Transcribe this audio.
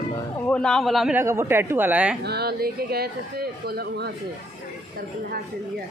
वो नाम वाला हमें लगा वो टैटू वाला है। हाँ, लेके गए थे वहाँ से तरकुलहा से लिया।